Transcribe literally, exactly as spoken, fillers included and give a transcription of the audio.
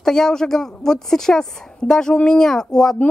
Я уже вот сейчас даже у меня у одной.